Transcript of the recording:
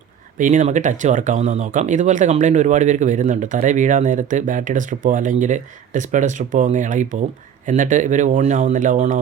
അപ്പോൾ ഇനി നമുക്ക് ടച്ച് വർക്കാവുന്നത് നോക്കാം. ഇതുപോലത്തെ കംപ്ലയിൻറ്റ് ഒരുപാട് പേർക്ക് വരുന്നുണ്ട്. തറ വീഴാൻ നേരത്ത് ബാറ്ററിയുടെ സ്ട്രിപ്പോ അല്ലെങ്കിൽ ഡിസ്പ്ലേയുടെ സ്ട്രിപ്പോ അങ്ങ് ഇളകിപ്പോവും. എന്നിട്ട് ഇവർ ഓൺ ആവുന്നില്ല, ഓൺ.